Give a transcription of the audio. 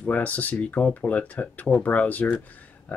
Voilà, ça c'est l'icône pour le Tor browser.